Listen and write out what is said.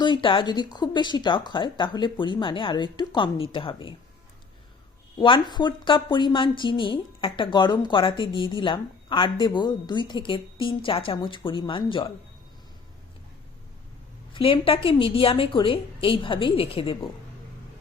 দইটা যদি খুব বেশি টক হয় তাহলে পরিমাণে আরও একটু কম নিতে হবে। 1/4 কাপ পরিমাণ চিনি একটা গরম কড়াতে দিয়ে দিলাম, আর দেব 2 থেকে 3 চা চামচ পরিমাণ জল। ফ্লেমটাকে মিডিয়ামে করে এইভাবেই রেখে দেব।